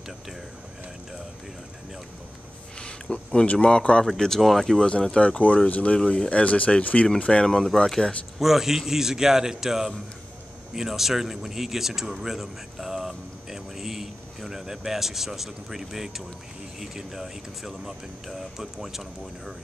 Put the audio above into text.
Up there and nailed them both. When Jamal Crawford gets going like he was in the third quarter, is it literally, as they say, feed him and fan him on the broadcast? Well, he's a guy that, certainly when he gets into a rhythm and when he, that basket starts looking pretty big to him, he can fill him up and put points on the board in a hurry.